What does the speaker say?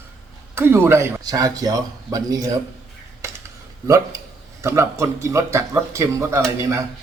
ก็อยู่ได้ชาเขียวบันนี่ครับ รสสำหรับคนกินรสจัดรสเค็มรสอะไรเนี่ยนะ